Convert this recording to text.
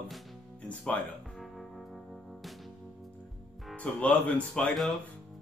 In spite of. To love in spite of.